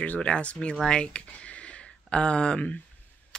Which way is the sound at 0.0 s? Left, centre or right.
Left.